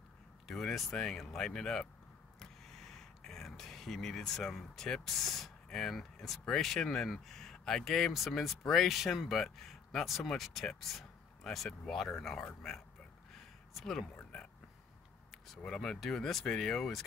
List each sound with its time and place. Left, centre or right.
0.5 s speech: centre
15.3 s a sound: centre
15.7 s speech: centre